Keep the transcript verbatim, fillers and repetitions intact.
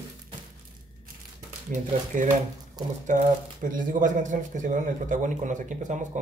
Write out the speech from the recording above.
Mientras que vean cómo está, pues les digo, básicamente son los que se llevaron el protagónico. No sé, aquí empezamos con